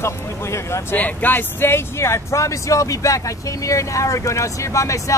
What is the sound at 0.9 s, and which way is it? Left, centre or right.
Speech, left.